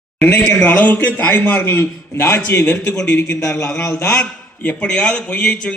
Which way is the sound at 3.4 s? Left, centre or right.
Left.